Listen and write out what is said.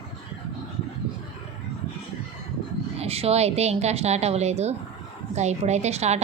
Show అయితే ఇంకా start అవ్వలేదు, ఇంకా ఇప్పుడైతే స్టార్ట్.